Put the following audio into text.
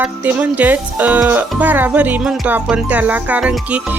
लागते, म्हणजेच भराभरी म्हणतो आपण त्याला, कारण की.